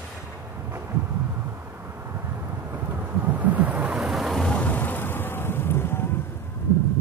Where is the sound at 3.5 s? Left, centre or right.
Centre.